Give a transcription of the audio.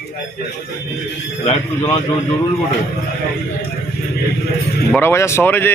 Light তো জ্বালানো জরুরি বটে। বড়বাজার শহরে যে।